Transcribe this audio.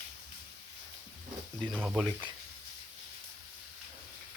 Hindi na mabalik.